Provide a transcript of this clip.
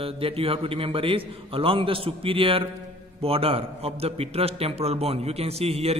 That you have to remember is along the superior border of the petrous temporal bone. You can see here.